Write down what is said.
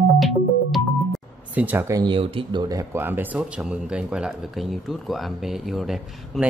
Xin chào các anh yêu thích đồ đẹp của Ambe Shop, chào mừng các anh quay lại với kênh YouTube của Ambe yêu đẹp. Hôm nay.